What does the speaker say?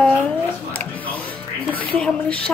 Let's see how many.